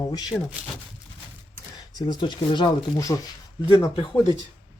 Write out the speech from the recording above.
Вощина. Ці листочки лежали, тому що людина приходить.